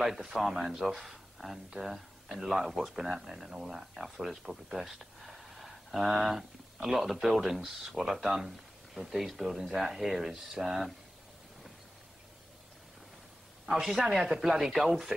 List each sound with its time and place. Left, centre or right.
0.0 s speech: centre
13.7 s speech: centre